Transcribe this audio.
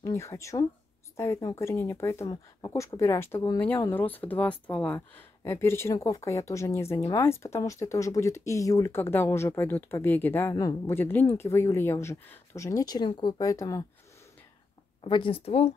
Не хочу ставить на укоренение, поэтому макушку убираю, чтобы у меня он рос в два ствола. Перечеренковкой я тоже не занимаюсь, потому что это уже будет июль, когда уже пойдут побеги, да, ну, будет длинненький, в июле я уже тоже не черенкую, поэтому в один ствол.